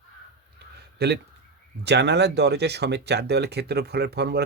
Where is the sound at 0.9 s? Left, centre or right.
Right.